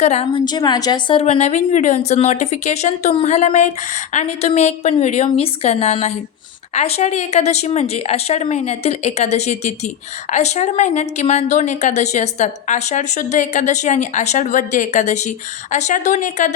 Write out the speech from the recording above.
करा, म्हणजे माझ्या सर्व नवीन व्हिडिओंचं नोटिफिकेशन तुम्हाला मिळेल आणि तुम्ही एक पण व्हिडिओ मिस करणार नाही. आषाढी एकादशी म्हणजे आषाढ महिन्यातील एकादशी तिथी. आषाढ महिन्यात किमान दोन एकादशी असतात, आषाढ शुद्ध एकादशी आणि आषाढ वद्य एकादशी. अशा दोन.